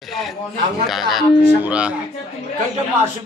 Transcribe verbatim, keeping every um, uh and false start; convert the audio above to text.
Gagak pura.